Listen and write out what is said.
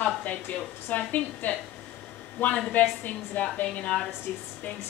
Hub they built. So I think that one of the best things about being an artist is being